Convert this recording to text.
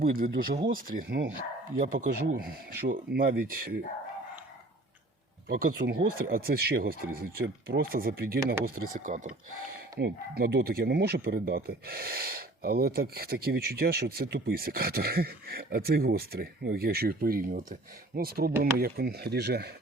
Обидві дуже гострі. Ну, я покажу, що навіть Акацун гострий, а це ще гостріший. Це просто запредельно гострий секатор. Ну, на дотик я не можу передати, але таке відчуття, що це тупий секатор, а цей гострий, ну, якщо їх порівнювати. Ну, спробуємо, як він ріже.